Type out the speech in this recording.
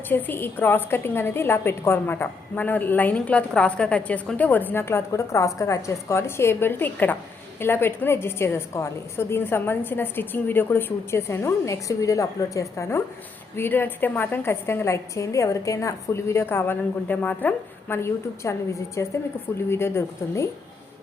వచ్చేసి ఈ cross cutting అనేది ఇలా పెట్టుకోవాలన్నమాట. మనం లైనింగ్ క్లాత్ క్రాస్గా కట్ చేసుకుంటే ఒరిజినల్ క్లాత్ కూడా క్రాస్గా కట్ చేసుకోవాలి. షేప్ బెల్ట్ ఇక్కడ ఇలా పెట్టుకుని అడ్జస్ట్ చేసేసుకోవాలి. సో దీనికి సంబంధించిన స్టిచ్చింగ్ వీడియో కూడా షూట్ చేశాను, నెక్స్ట్ వీడియోలో అప్లోడ్ చేస్తాను. వీడియో నచ్చితే మాత్రం ఖచ్చితంగా లైక్ చేయండి. ఎవరికైనా ఫుల్ వీడియో కావాలనుకుంటే మాత్రం మన YouTube channel visit చేస్తే మీకు ఫుల్ వీడియో దొరుకుతుంది.